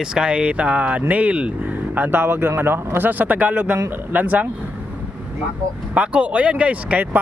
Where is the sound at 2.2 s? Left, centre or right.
Right.